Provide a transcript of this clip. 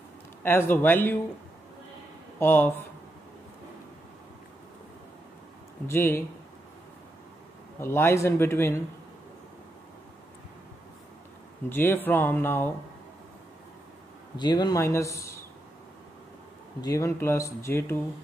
As the value of j lies in between j from now j1 minus j1 plus j2.